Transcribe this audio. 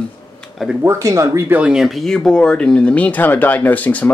I've been working on rebuilding the MPU board, and in the meantime I'm diagnosing some